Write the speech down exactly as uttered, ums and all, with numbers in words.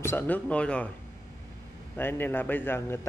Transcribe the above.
Sợ nước nôi rồi. Đấy, nên là bây giờ người ta.